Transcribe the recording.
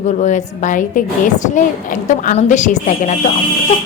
বলবো, বাড়িতে গেস্ট এলে একদম আনন্দের শেষ থাকে না। তো আমরা তো।